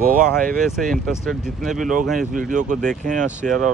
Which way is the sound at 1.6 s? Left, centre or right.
Centre.